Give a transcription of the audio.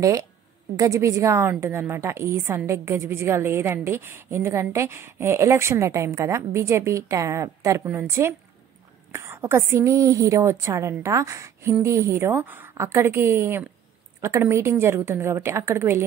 గజిబిజిగా ఉంటుందన్నమాట. ఈ సండే గజిబిజిగా లేదండి, ఎందుకంటే ఎలక్షన్ల టైం కదా. బీజేపీ తరపు నుంచి ఒక సినీ హీరో వచ్చాడంట, హిందీ హీరో. అక్కడ మీటింగ్ జరుగుతుంది కాబట్టి అక్కడికి వెళ్ళి.